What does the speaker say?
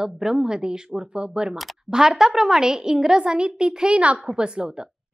ब्रह्मदेश उर्फ बर्मा. भारताप्रमाणे इंग्रजांनी तिथेही नाक खुपसलं होतं.